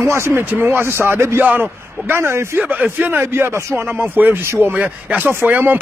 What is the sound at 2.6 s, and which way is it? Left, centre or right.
Speech, right.